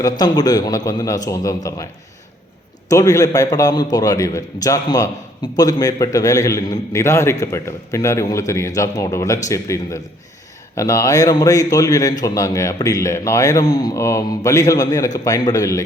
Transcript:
ரத்தம் கொடு, உனக்கு வந்து நான் சுதந்திரம் தர்றேன். தோல்விகளை பயப்படாமல் போராடியவர். ஜாக்மா 30க்கும் மேற்பட்ட வேலைகளில் நிராகரிக்கப்பட்டவர். பின்னாடி உங்களுக்கு தெரியும் ஜாக்மாவோட வளர்ச்சி எப்படி இருந்தது. நான் 1000 முறை தோல்வியிலேன்னு சொன்னாங்க, அப்படி இல்லை. நான் 1000 வழிகள் வந்து எனக்கு பயன்படவில்லை.